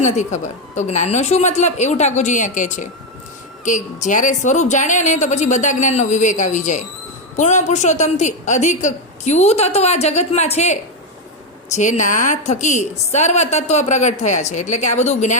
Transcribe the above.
નથી ખબર, તો જ્ઞાનનો શું મતલબ? એવું ઠાકોરજી અહીંયા કહે છે કે જ્યારે સ્વરૂપ જાણ્યા ને તો પછી બધા જ્ઞાનનો વિવેક આવી જાય. પૂર્ણ પુરુષોત્તમથી અધિક કયું તત્વ આ જગતમાં છે જેના થકી સર્વ તત્વ પ્રગટ થયા છે? એટલે કે આ બધું જ્ઞાન.